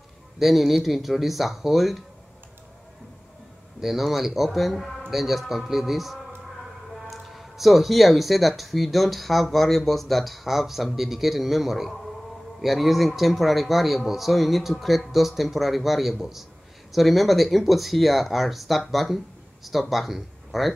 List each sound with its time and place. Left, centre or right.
0.4 s speech: centre
3.8 s speech: centre